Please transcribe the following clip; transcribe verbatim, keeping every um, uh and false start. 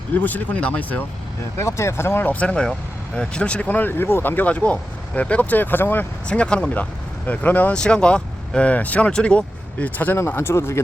일부 실리콘이 남아 있어요. 예, 백업재 과정을 없애는 거예요. 예, 기존 실리콘을 일부 남겨가지고 예, 백업재 과정을 생략하는 겁니다. 예, 그러면 시간과 예, 시간을 줄이고 이 자재는 안 줄어들게.